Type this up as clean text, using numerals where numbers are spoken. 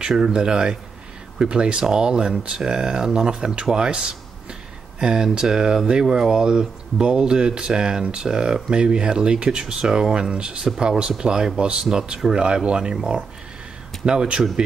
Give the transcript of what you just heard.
Sure that I replace all and none of them twice. And they were all bolded and maybe had leakage or so, and the power supply was not reliable anymore. Now it should be.